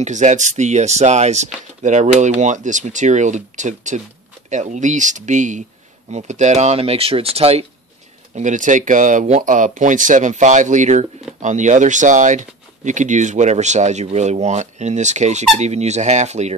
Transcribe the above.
Because that's the size that I really want this material to at least be. I'm going to put that on and make sure it's tight. I'm going to take a 0.75 liter on the other side. You could use whatever size you really want. And in this case, you could even use a half liter.